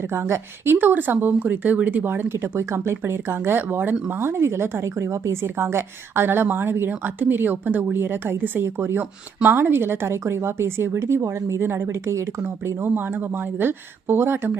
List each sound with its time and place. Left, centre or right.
0.1 s a woman's voice: right
12.4 s a woman's voice: right